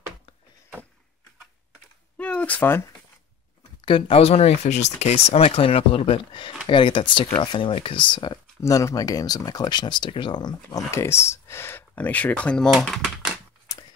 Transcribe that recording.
Yeah, it looks fine. Good. I was wondering if it was just the case. I might clean it up a little bit. I got to get that sticker off anyway, because none of my games in my collection have stickers on them, on the case. I make sure to clean them all.